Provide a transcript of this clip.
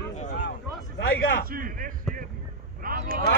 Daj ga!